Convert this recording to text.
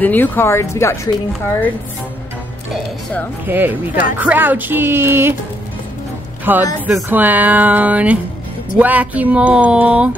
The new cards, we got trading cards. Okay, so. Okay, we got Crouchy, Hugs the Clown, Wacky Mole.